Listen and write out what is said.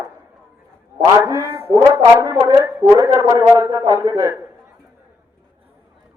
माझी मुलं तालमीमध्ये कोळेकर परिवाराच्या तालमीत आहेत.